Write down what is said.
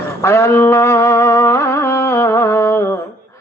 আয় আল্লাহ।